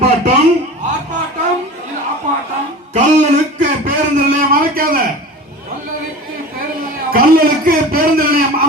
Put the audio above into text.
ஆர்ப்பாட்டம். ஆர்ப்பாட்டம், இது ஆர்ப்பாட்டம். கல்லலுக்கு பேருந்து நிலையம் அமைக்காத. கல்லலுக்கு பேருந்து நிலையம். கல்லலுக்கு பேருந்து நிலையம்.